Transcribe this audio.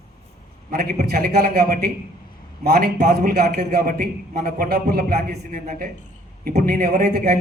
మనకి ఇప్పుడు చలికాలం కాబట్టి మార్నింగ్ పాసిబుల్ కావట్లేదు కాబట్టి మన కొండాపూర్లో ప్లాన్ చేసింది ఏంటంటే, ఇప్పుడు నేను ఎవరైతే గైడ్